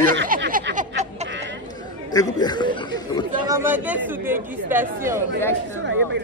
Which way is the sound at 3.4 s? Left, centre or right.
Centre.